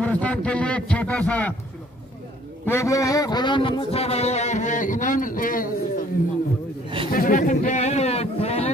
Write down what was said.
कब्रिस्तान के लिए एक छोटा सा ये जो है गुलाम मोहम्मद साहब आए और ये इनाम।